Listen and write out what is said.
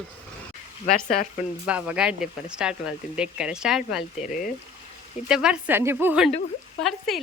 ಬರ್ಸ ಬರ್ಪುಂಡು. ಬಾಬಾ ಗಾಡಿ ದೆಪ್ಪರೆ ಸ್ಟಾರ್ಟ್ ಮಲ್ತೀನಿ, ದೆಕ್ಕರೆ ಸ್ಟಾರ್ಟ್ ಮಲ್ತೇರು. ಇತ್ತೆ ಬರ್ಸನೆ ಪೋಂಡು, ಬರ್ಸ.